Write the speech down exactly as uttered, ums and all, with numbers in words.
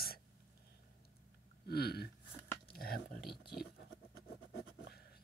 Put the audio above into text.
Hmm, I have only you.